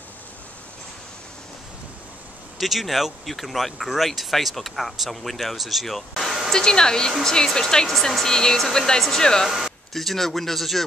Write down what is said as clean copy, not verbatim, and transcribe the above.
Did you know you can write great Facebook apps on Windows Azure? Did you know you can choose which data center you use with Windows Azure? Did you know Windows Azure